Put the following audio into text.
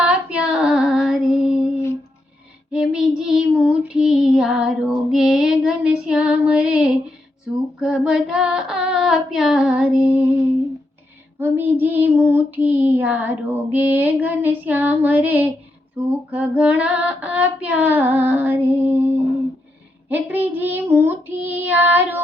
આપ્યા રે. હે બીજી મુઠ્ઠી આરોગે ઘનશ્યામ રે, સુખ બધા આપ્યા રે. બીજી મુઠ્ઠી આરોગે ઘનશ્યામ રે, સુખ ઘણા આપ્યા રે. હે ત્રીજી મુઠ્ઠી.